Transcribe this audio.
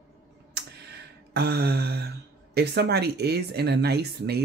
If somebody is in a nice neighborhood,